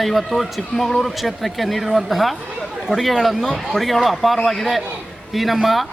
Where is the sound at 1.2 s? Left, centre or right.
Centre.